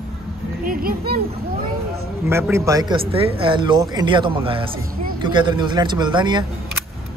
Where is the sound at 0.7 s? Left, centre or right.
Right.